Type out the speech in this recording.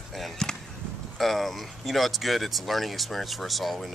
And, you know, it's good. It's a learning experience for us all. We